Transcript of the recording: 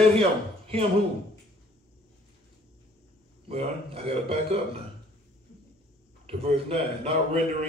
Let him who? Well, I got to back up now to verse 9. Not rendering